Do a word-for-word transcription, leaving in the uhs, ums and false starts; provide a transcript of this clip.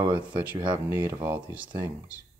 Knoweth that you have need of all these things.